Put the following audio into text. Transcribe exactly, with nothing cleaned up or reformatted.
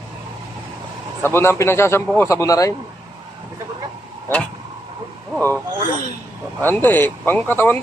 Sabon na ang pinagsashampoo ko, sabon na rin. May sabon ka? Ha? Oo. Hindi, pangkatawan.